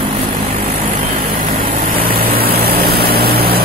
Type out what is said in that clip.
(no speech)